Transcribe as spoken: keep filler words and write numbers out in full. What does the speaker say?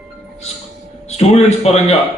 Students పరంగా.